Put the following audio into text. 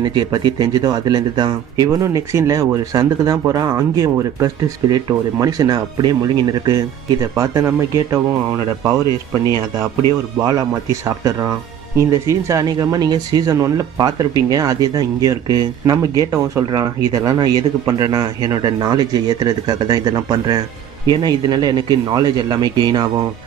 எனர்ஜியை பற்றி தெரிஞ்சதோ அதுலேருந்து தான். இவனும் நெக்ஸ்ட் சீனில் ஒரு சந்துக்கு தான் போகிறான். அங்கேயும் ஒரு கஸ்ட் ஸ்பிரிட் ஒரு மனுஷனை அப்படியே முழுங்கின்னு இருக்கு. இதை பார்த்து நம்ம கேட்டவும் அவனோட பவர் யூஸ் பண்ணி அதை அப்படியே ஒரு பாலாக மாற்றி சாப்பிட்டுறான். இந்த சீன்ஸ் அநேகமாக நீங்கள் சீசன் 1ல் பார்த்துருப்பீங்க, அதே தான் இங்கேயும் இருக்குது. நம்ம கேட்டவும் சொல்கிறான், இதெல்லாம் நான் எதுக்கு பண்ணுறேன்னா என்னோட நாலேஜை ஏற்றுறதுக்காக தான் இதெல்லாம் பண்ணுறேன். ஏன்னா இதனால எனக்கு நாலேஜ் எல்லாமே கெயின் ஆகும்.